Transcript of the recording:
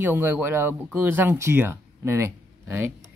Nhiều người gọi là bộ cơ răng chìa này này. Đấy.